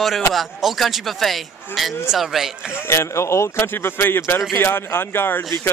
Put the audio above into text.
Go to Old Country Buffet and celebrate. And Old Country Buffet, you better be on guard because.